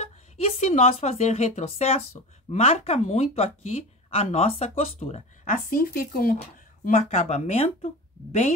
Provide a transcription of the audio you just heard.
E se nós fazer retrocesso, marca muito aqui a nossa costura. Assim fica um acabamento bem